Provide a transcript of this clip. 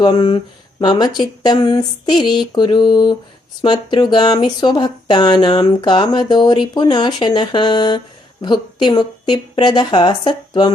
त्वं मम चित्तं स्थिरीकुरु। स्मतृगामि स्वभक्तानां कामदो रिपुनाशनः भुक्तिमुक्तिप्रदः सत्त्वं।